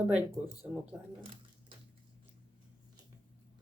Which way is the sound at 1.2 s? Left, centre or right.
Right.